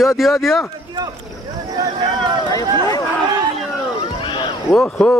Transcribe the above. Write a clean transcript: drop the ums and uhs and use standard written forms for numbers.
दियो दियो दियो। ओहो।